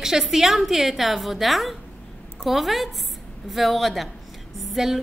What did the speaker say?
כשסיימתי את העבודה, קובץ והורדה. זה.